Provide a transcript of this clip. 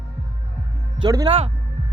চড়বি না?